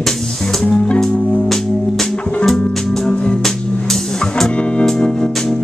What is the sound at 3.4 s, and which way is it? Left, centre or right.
Music, centre.